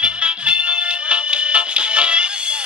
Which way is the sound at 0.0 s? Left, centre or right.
Right.